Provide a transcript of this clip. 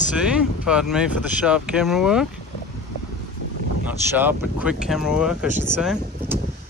See, pardon me for the sharp camera work. Not sharp, but quick camera work, I should say.